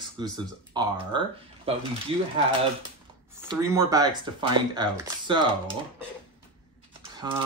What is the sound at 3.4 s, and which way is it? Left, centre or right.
Speech, centre.